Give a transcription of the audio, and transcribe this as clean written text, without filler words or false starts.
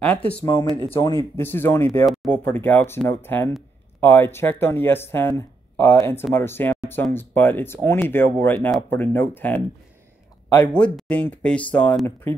At this moment, this is only available for the Galaxy Note 10. I checked on the S10 and some other Samsungs, but it's only available right now for the Note 10. I would think, based on